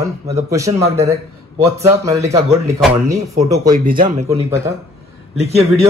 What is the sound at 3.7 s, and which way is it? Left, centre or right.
Speech, right.